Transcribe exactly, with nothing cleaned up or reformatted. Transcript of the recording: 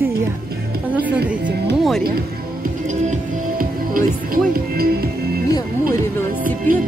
Я. А смотрите, море. Ой, не море велосипед.